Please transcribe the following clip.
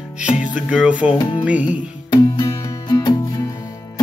She's the girl for me.